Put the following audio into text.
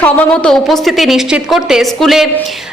সময়মতো উপস্থিতি নিশ্চিত করতে স্কুলে।